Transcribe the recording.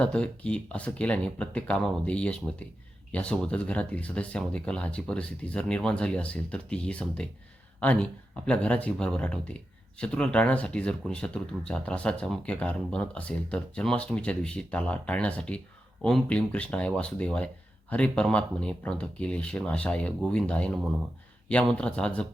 जातं की असं केल्याने प्रत्येक कामामध्ये यश मिळते. यासोबतच घरातील सदस्यामध्ये कलहाची परिस्थिती जर निर्माण झाली असेल तर तीही संपते आणि आपल्या घराची भरभराट होते. शत्रूला टाळण्यासाठी जर कोणी शत्रू तुमच्या त्रासाच्या मुख्य कारण बनत असेल तर जन्माष्टमीच्या दिवशी त्याला टाळण्यासाठी ओम क्लीम कृष्णाय वासुदेवाय हरे परमात्मने प्रणत क्लेश नाशाय गोविंदाय नमो नमः या मंत्राचा जप.